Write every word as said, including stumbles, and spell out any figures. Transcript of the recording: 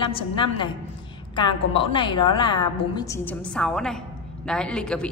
lăm chấm năm này. Càng của mẫu này đó là bốn mươi chín chấm sáu này. Đấy, lịch ở vị